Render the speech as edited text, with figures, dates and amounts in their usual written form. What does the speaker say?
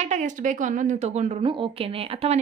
ಕರೆಕ್ಟಾಗಿ ಎಷ್ಟು ಬೇಕು ಅನ್ನೋದು ನೀವು ತೊಗೊಂಡ್ರು ಓಕೆನೆ. ಅಥವಾ.